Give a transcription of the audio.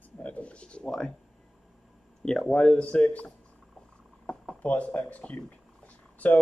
I don't think it's a y. Yeah, y to the sixth plus x cubed. So